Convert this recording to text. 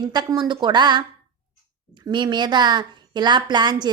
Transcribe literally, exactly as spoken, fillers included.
ఇంతకుముందు కూడా మీ మీద ఇలా ప్లాన్.